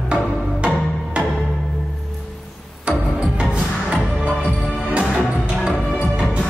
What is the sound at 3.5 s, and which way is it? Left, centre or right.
Music, centre.